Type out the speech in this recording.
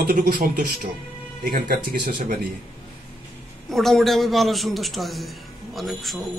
কতটুকু সন্তুষ্ট এখানকার চিকিৎসা সেবা নিয়ে? মোটামুটি আমি ভালো সন্তুষ্ট আছি, অনেক।